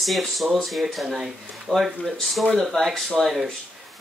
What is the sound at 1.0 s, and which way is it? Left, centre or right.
Speech, centre.